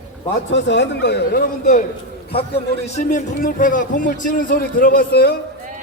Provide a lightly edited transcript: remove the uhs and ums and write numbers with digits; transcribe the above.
맞춰서 하는 거예요. 여러분들 가끔 우리 시민 풍물패가 풍물 치는 소리 들어봤어요?